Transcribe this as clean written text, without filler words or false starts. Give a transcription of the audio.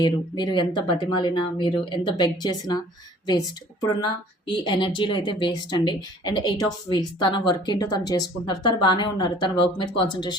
మీరు ఎంత బతిమాలినా, మీరు ఎంత బెగ్ చేసినా వేస్ట్. ఇప్పుడున్న ఈ ఎనర్జీలో అయితే వేస్ట్ అండి. And 8 of wheels, తన వర్క్ ఏంటో తను చేసుకుంటున్నారు. తను బాగానే ఉన్నారు. తన వర్క్ మీద కాన్సన్ట్రేషన్.